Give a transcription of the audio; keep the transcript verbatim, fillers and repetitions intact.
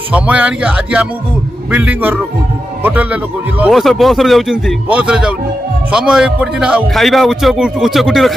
ସମୟ ଆଣିକି ଆଜି ଆମକୁ ବିଲ୍ଡିଂ ଘରେ ରଖୁଛି, ହୋଟେଲରେ ରଖୁଛି। ବସ୍ ବସରେ ଯାଉଛନ୍ତି। ବସରେ ଯାଉଛୁ। ସମୟ କରୁଛି ନା ଆଉ। ଖାଇବା ଉଚ୍ଚ ଉଚ୍ଚ କୋଟିର।